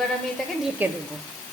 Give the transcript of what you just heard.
এবার আমি এটাকে ঢেকে দেবো।